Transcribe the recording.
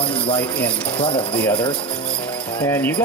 One right in front of the other. And you got.